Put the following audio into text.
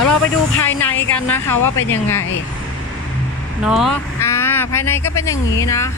เราไปดูภายในกันนะคะว่าเป็นยังไง เนาะภายในก็เป็นอย่างนี้นะ